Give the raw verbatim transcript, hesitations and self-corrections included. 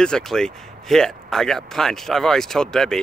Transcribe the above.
Physically hit. I got punched. I've always told Debbie.